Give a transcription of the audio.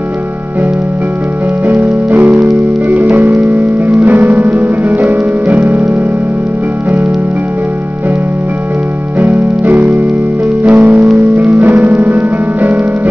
(no speech)